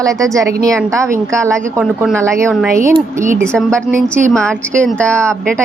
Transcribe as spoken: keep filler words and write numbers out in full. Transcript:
అయితే జరిగినాయి అంట. అవి ఇంకా అలాగే కొన్ని కొన్ని అలాగే ఉన్నాయి. ఈ డిసెంబర్ నుంచి మార్చ్కి ఇంత అప్డేట్.